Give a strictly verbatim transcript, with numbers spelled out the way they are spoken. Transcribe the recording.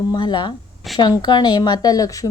तुम्हाला शंखाने माता लक्ष्मी.